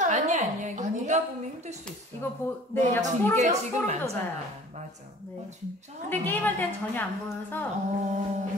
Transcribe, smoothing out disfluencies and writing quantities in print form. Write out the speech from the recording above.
아니야. 이거 아니에요? 보다 보면 힘들 수 있어. 이거 네, 약간 이게 지금 소름 돋아요. 많잖아. 맞아. 네. 아, 진짜? 근데 게임할 땐 전혀 안 보여서.